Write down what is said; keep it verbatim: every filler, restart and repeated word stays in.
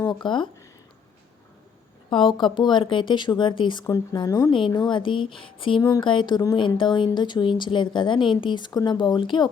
ఒక పావు కప్పు వరకు అయితే షుగర్ తీసుకుంటున్నాను. నేను అది సీమంకాయ తురుము ఎంత అయిందో చూపించలేదు కదా, నేను తీసుకున్న బౌల్కి.